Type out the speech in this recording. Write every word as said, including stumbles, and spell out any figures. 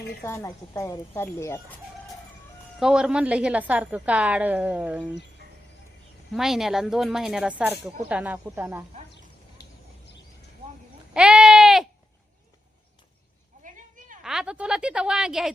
आणायची तयारी चालली आता. कवर म्हणलं हिला सारखं काढ अं, महिन्याला आणि दोन महिन्याला सारखं कुटाना कुटाना. ए, आता तुला तिथं वांगी आहे.